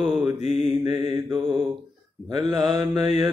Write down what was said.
जीने दो, भला न।